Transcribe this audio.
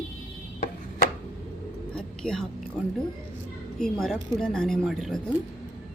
ಅಕ್ಕಿ ಹಾಕಿಕೊಂಡು ಈ ಮರ ಕೂಡ ನಾನೇ ಮಾಡಿರೋದು.